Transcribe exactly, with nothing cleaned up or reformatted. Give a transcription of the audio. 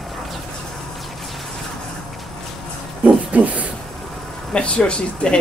Boof, boof. Make sure she's dead.